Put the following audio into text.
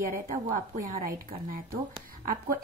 रहता है वो आपको यहाँ राइट करना है। तो आपको।